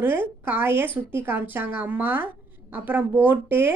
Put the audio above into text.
ஒரு காயை சுற்றி காமிச்சாங்க அம்மா. அப்புறம் போட்டு.